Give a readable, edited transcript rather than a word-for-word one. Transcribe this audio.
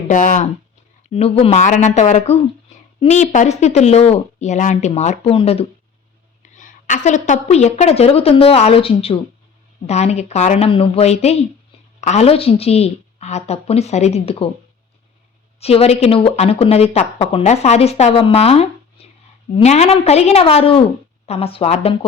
బిడ్డా, నువ్వు మారనంత వరకు నీ పరిస్థితుల్లో ఎలాంటి మార్పు ఉండదు. అసలు తప్పు ఎక్కడ జరుగుతుందో ఆలోచించు. దానికి కారణం నువ్వు అయితే ఆలోచించి ఆ తప్పుని సరిదిద్దుకో. చివరికి నువ్వు అనుకున్నది తప్పకుండా సాధిస్తావమ్మా. జ్ఞానం కలిగిన వారు తమ స్వార్థం.